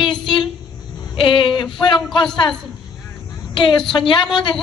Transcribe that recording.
Difícil, fueron cosas que soñamos desde